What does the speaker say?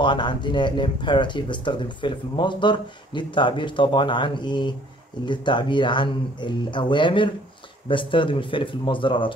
عندنا ال imperative بستخدم فعل في المصدر للتعبير طبعا عن إيه؟ للتعبير عن الأوامر، بستخدم الفعل في المصدر على طول.